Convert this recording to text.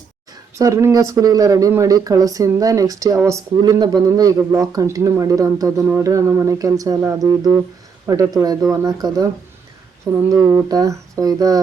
So ಅರ್ವಿನ್ಗೆ ಸ್ಕೂಲಿಗೆಲ್ಲ ready ಮಾಡಿ ಕಳಿಸಿಂದ next ಯಾವ ಸ್ಕೂಲಿಂದ ಬಂದಿಂದ ಈಗ ವ್ಲಾಗ್ ಕಂಟಿನ್ಯೂ ಮಾಡಿರೋವಂಥದ್ದು ನೋಡ್ರಿ. ನನ್ನ ಮನೆ ಕೆಲಸ ಎಲ್ಲ ಅದು ಇದು, ಬಟ್ಟೆ ತೊಳೆಯೋದು, ಒಣಹಾಕೋದು, ಸೊ ನಂದು ಊಟ. ಸೊ ಇದು.